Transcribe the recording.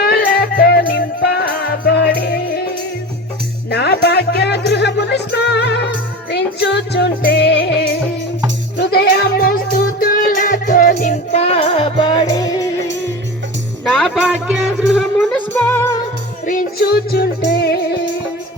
స్తుతులతో నింపబడే. నా భాగ్య గృహమును స్మరించుచుంటే, హృదయము స్తుతులతో నింపబడే. నా భాగ్య గృహమును స్మరించుచుంటే.